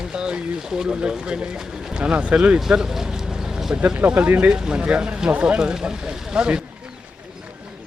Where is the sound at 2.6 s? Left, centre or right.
Centre.